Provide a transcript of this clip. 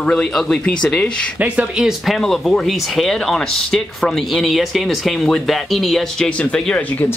Really ugly piece of ish. Next up is Pamela Voorhees' head on a stick from the NES game. This came with that NES Jason figure. As you can